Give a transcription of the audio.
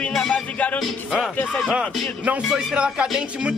E na base garanto que cê até sai dividido. Não sou estrela cadente, muito.